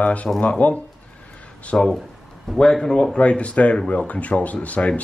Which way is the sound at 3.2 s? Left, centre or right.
Left.